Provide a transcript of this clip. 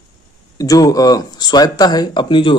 जो स्वायत्तता है, अपनी जो